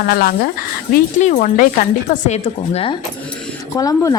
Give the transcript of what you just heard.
பண்ணலாங்க. Weekly one day கண்டிப்பாக சேர்த்துக்கோங்க. குழம்பு.